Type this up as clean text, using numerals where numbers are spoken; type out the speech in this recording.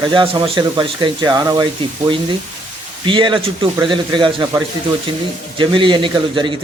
ప్రజా సమస్యలు పరిష్కరించే ఆనవాయితీ పోయింది. పిఏల చుట్టూ ప్రజలు తిరగాల్సిన పరిస్థితి వచ్చింది. జమిలీ ఎన్నికలు జరిగితే.